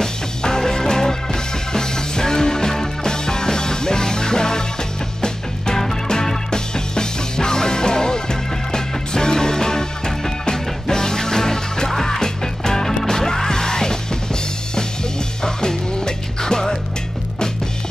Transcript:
I was born to make you cry. I was born to make you cry, cry, cry, make you cry.